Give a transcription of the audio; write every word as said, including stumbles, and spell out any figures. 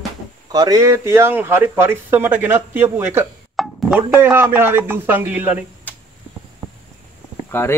කරේ තියන් හරි පරිස්සමට ගෙනත් තියපු එක පොඩ්ඩ එහා මෙහා වෙද්දි උස්සන් ගිහිල්ලානේ. කරේ.